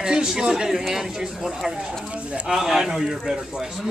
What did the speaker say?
Too slow. Get your hand and chooses one card and shuffle through the deck. I know you're a better class.